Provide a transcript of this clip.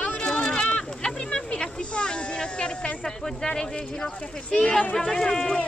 Aurora, la prima fila si può inginocchiare senza appoggiare le ginocchia per Sì, appoggiate.